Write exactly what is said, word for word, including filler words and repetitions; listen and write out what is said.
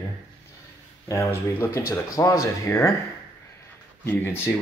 Now, as we look into the closet here, you can see